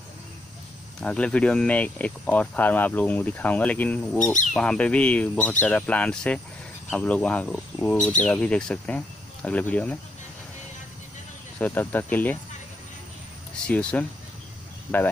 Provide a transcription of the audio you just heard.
अगले वीडियो में मैं एक और फार्म आप लोगों को दिखाऊंगा, लेकिन वो वहाँ पे भी बहुत ज़्यादा प्लांट्स है, आप लोग वहाँ वो जगह भी देख सकते हैं अगले वीडियो में। सो तब तक के लिए see you soon, bye bye.